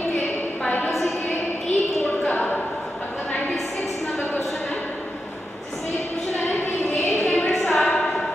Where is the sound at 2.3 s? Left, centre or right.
Left.